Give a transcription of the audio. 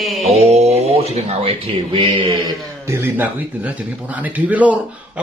Oh, jeneng awake dhewe. Delina kuwi jenenge ponakane dhewe, Lur.